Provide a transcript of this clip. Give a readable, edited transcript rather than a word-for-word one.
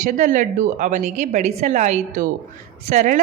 ವಿಷದ ಲಡ್ಡು ಅವನಿಗೆ ಬಡಿಸಲಾಯಿತು. ಸರಳ.